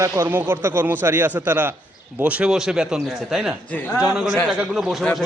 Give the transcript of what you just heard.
কর্মকর্তা কর্মচারী আছে তারা বসে বসে বেতন নিচ্ছে, তাই না? জনগণের টাকাগুলো বসে বসে।